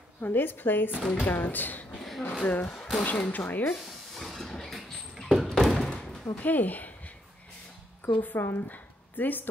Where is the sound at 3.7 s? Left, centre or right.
Centre.